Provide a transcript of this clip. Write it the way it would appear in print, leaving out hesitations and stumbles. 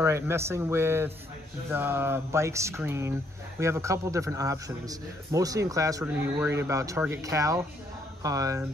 All right, messing with the bike screen, we have a couple different options. Mostly in class, we're gonna be worried about target cal.